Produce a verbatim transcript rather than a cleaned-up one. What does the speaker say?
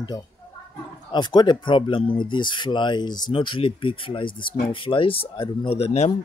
I've got a problem with these flies, not really big flies, the small flies. I don't know the name.